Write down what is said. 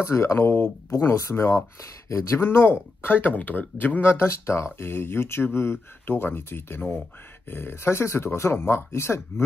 まず、僕のおすすめは、自分の書いたものとか、自分が出した、YouTube 動画についての、再生数とか、その、まあ、一切無